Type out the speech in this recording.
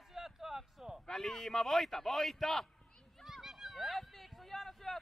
Syöttö, Aksu. Väliima, voita, voita! Jes, Miksu, hieno syöttö.